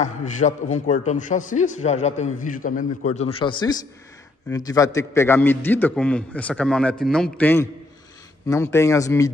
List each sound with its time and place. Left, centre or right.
0.0 s a man's voice: left